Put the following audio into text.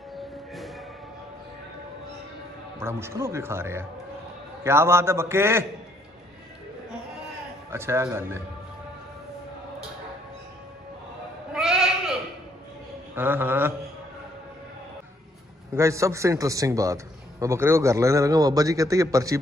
बड़ा मुश्किल होके खा रहे हैं। क्या बात है बक्के, अच्छा है गल है। हाँ हाँ गाइस, सबसे इंटरेस्टिंग बात, मैं बकरे को घर लेने लगा, अब्बा जी कहते हैं ये पर्ची।